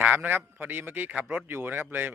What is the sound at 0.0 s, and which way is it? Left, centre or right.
A man's voice, right.